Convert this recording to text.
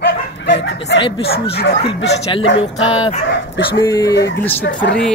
صعيب باش توجد الكلب باش يتعلم يوقف، باش ما يجلسش لك في الريح.